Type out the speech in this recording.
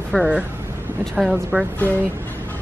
For a child's birthday.